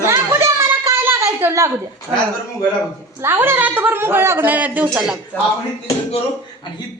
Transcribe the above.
लागू द्या मला, काय लागायचं लागू द्या. रातभर मुंग लागू. लागू द्या, रातभर मुगळ लागू द्या, दिवसा लागू. आपण इथली करू आणि ही.